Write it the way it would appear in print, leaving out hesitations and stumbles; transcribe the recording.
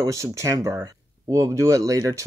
It was September. We'll do it later.